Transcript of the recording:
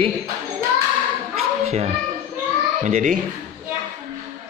Ya. Menjadi?